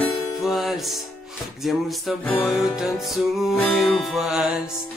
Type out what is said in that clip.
Вальс, где мы с тобою танцуем вальс.